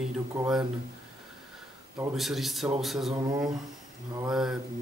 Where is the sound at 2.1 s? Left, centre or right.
Centre.